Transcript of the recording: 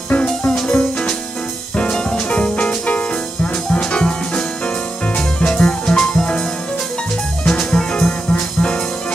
(no speech)